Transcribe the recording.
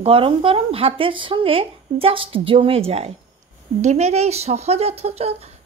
গরম গরম ভাতের সঙ্গে জাস্ট জমে যায়। ডিমের এই সহজ অথচ